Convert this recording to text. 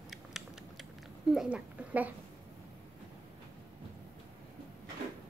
Enak. Nah.